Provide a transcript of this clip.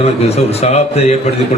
ஒரு சகாப்தத்தை ஏற்படுத்தி.